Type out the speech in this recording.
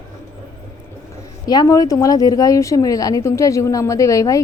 यामुळे तुम्हाला दीर्घायुष्य मिळेल आणि तुमच्या जीवनामध्ये वैवाहिक.